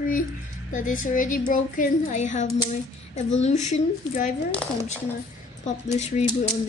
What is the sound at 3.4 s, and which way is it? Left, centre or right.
Speech, left.